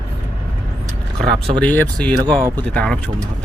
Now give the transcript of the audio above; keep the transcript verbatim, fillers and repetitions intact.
ครับสวัสดี FC แล้วก็ผู้ติดตามรับชมนะครับ